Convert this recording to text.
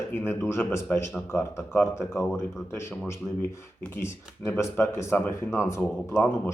І не дуже безпечна карта. Карта, яка говорить про те, що можливі якісь небезпеки саме фінансового плану.